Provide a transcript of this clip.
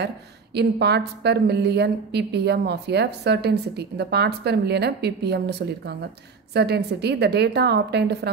In parts per million ppm of a certain city. இந்த parts per மில்லியனை ppmனு சொல்லியிருக்காங்க. Certain city. The data obtained from